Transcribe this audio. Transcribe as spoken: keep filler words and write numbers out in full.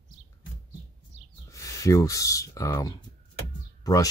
Fuchs um, brush.